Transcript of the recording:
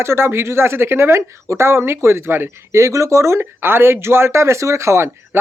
ওটা ভিডিওতে আছে, দেখে নেবেন, ওটাও আপনি করে দিতে পারেন। এইগুলো করুন আর এই জলটা বেশি করে খাওয়ান।